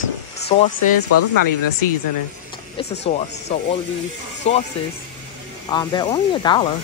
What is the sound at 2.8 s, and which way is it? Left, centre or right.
Speech, left.